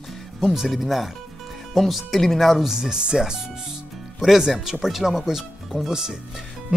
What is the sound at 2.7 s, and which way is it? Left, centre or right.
Speech, centre.